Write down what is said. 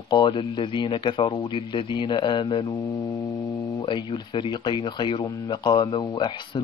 قال الذين كفروا للذين آمنوا أي الفريقين خير مقاما وأحسن.